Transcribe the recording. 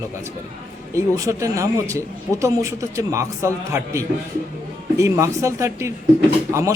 কাজ করে। এই ঔষধটার নাম হচ্ছে, প্রথম ওষুধ হচ্ছে মাক্সাল 30। এই মাক্সাল 30-র আমার।